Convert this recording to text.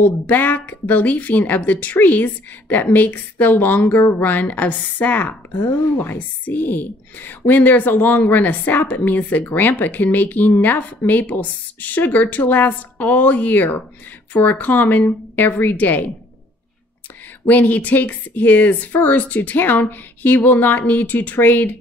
Back the leafing of the trees that makes the longer run of sap. Oh, I see. When there's a long run of sap, it means that Grandpa can make enough maple sugar to last all year for a common every day. When he takes his furs to town, he will not need to trade.